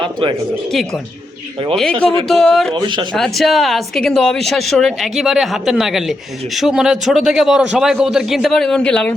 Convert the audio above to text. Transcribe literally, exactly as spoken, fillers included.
মাত্র এক হাজার। কি কোন এই ভাই, অবিশ্বাস্য রেট কবুতর? বলছি তো, অবিশ্বাস্য। আচ্ছা, আজকে কিন্তু অবিশ্বাস্য রেট, একেবারে হাতের নাগালে। সু- মানে ছোট থেকে বড় সবাই কবুতর কিনতে পারে, এমনকি লালন।